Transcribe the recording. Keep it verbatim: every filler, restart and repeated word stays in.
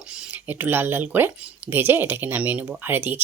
একটু লাল লাল করে ভেজে এটাকে নামিয়ে নেবো। আর এদিকে।